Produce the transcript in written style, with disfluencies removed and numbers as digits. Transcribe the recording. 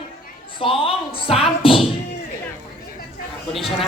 สองสาม คนนี้ชนะ